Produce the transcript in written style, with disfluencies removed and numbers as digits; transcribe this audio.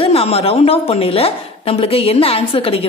நாம round of பண்ணையில நம்மளுக்கு என்ன ஆன்சர் கிடைக்கும்?